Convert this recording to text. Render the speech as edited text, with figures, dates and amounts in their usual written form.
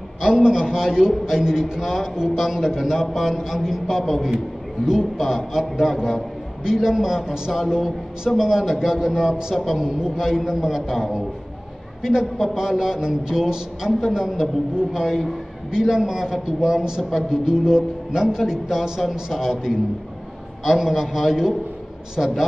Ang mga hayop ay nilikha upang laganapan ang himpapawid, lupa at dagat bilang mga kasalo sa mga nagaganap sa pamumuhay ng mga tao. Pinagpapala ng Diyos ang tanang nabubuhay bilang mga katuwang sa pagdudulot ng kaligtasan sa atin. Ang mga hayop sa